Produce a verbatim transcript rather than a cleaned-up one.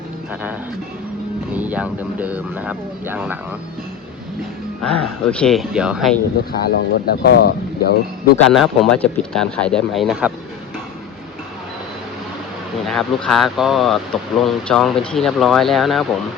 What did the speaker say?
อ่า อันนี้ยางเดิมๆนะครับยางหลัง อ่าโอเค เดี๋ยวให้ลูกค้าลองรถแล้วก็เดี๋ยวดูกันนะครับผมว่าจะปิดการขายได้ไหมนะครับ นี่นะครับ ลูกค้าก็ตกลงจองเป็นที่เรียบร้อยแล้วนะครับผม